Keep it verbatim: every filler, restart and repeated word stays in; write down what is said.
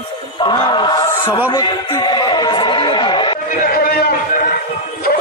তোমার সভাপতি।